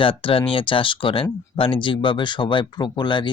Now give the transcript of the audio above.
যাত্রা নিয়ে চাষ করেন। বাণিজ্যিকভাবে সবাই প্রপোলারই।